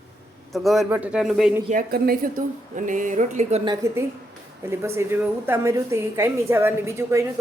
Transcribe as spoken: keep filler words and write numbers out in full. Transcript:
તો ગવાર બટેટાનું બેયનું શાક કરી નાખ્યું હતું અને રોટલી કરી નાખી હતી. એટલે પછી જો ઉતામળ્યું હતું એ કાયમી જવાની, બીજું કંઈ નહોતું.